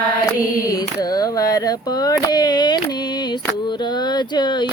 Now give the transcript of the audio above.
સવાર પડે ને સૂરજ.